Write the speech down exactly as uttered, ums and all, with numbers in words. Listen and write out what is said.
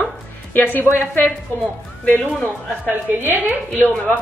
Y así voy a hacer como del uno hasta el que llegue y luego me bajo.